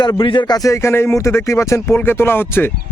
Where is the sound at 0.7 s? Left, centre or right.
Left.